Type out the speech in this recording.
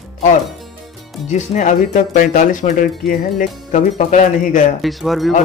और जिसने अभी तक 45 मर्डर किए हैं लेकिन कभी पकड़ा नहीं गया। इस बार भी।